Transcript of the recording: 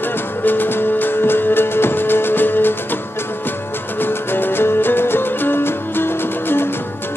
(no speech)